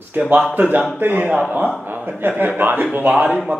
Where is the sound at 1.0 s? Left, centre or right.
Right.